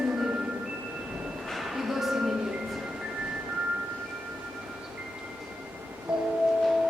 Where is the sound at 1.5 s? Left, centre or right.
Centre.